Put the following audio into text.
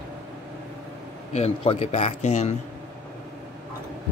And plug it back in.